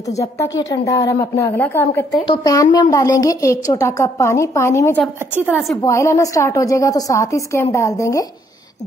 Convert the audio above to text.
तो जब तक ये ठंडा और हम अपना अगला काम करते हैं। तो पैन में हम डालेंगे 1 छोटा कप पानी। पानी में जब अच्छी तरह से बॉयल आना स्टार्ट हो जाएगा तो साथ ही इसके हम डाल देंगे।